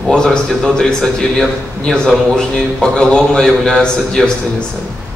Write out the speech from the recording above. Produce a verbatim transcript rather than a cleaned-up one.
В возрасте до тридцати лет, незамужние, поголовно являются девственницами.